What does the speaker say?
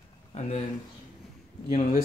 And then, you know, this.